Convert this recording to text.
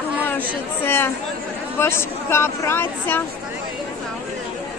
Думаю, що це важка праця.